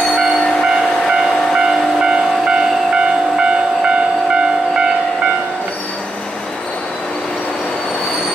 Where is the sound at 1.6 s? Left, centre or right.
Right.